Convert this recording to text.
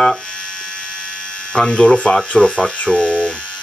Quando lo faccio, lo faccio.